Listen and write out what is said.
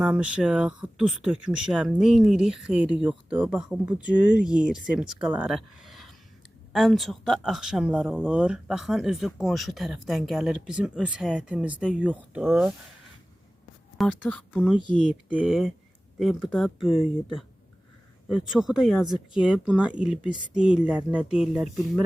Sınamışıq, duz tökmüşəm. Neynirik, xeyri yoxdur. Baxın, bu cür yeyir semçikaları. Ən çox da axşamlar olur. Baxın, özü qonşu tərəfdən gəlir. Bizim öz həyətimizdə yoxdur. Artıq bunu yeyibdi. Bu da böyüyüdür. Çoxu da yazıb ki, buna ilbis deyirlər, nə deyirlər bilmirəm.